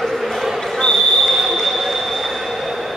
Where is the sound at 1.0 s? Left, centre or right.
Centre.